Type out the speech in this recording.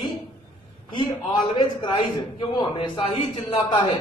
He always cries, कि वो हमेशा ही चिल्लाता है।